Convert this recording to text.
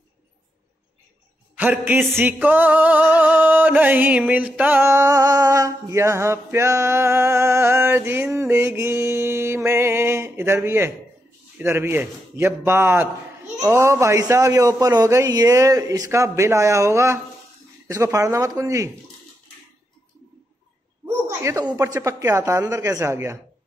हर किसी को नहीं मिलता यहाँ प्यार जिंदगी में। इधर भी है, इधर भी है। ये बात, ओ भाई साहब ये ओपन हो गई। ये इसका बिल आया होगा, इसको फाड़ना मत कुंजी। ये तो ऊपर चिपक के आता है, अंदर कैसे आ गया?